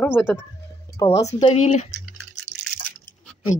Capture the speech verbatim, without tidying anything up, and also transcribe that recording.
В этот палас вдавили. И